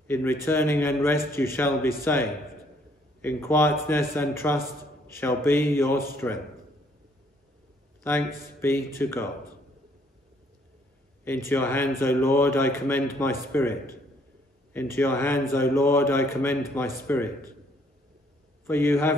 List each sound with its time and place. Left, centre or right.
0.0 s a man's voice: centre
8.0 s a man's voice: centre
11.2 s a man's voice: centre
18.7 s a man's voice: centre